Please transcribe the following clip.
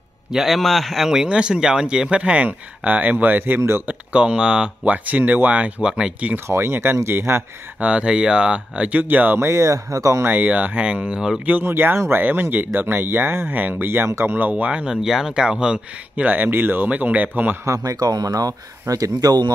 Dạ em An Nguyễn xin chào anh chị em khách hàng. Em về thêm được ít con quạt Shindaiwa, quạt này chuyên thổi nha các anh chị ha. Trước giờ mấy con này hàng hồi lúc trước nó giá nó rẻ mấy anh chị, đợt này giá hàng bị giam công lâu quá nên giá nó cao hơn. Với lại em đi lựa mấy con đẹp không à, mấy con mà nó chỉnh chu ngon.